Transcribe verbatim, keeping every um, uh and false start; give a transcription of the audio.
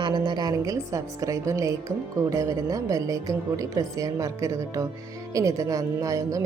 കാണുന്നവരാണെങ്കിൽ സബ്സ്ക്രൈബും ലൈക്കും കൂടെ വരുന്ന ബെല്ലൈക്കും കൂടി പ്രസ് ചെയ്യാൻ മറക്കരുത് കേട്ടോ. ഇനി ഇത് നന്നായി ഒന്ന്.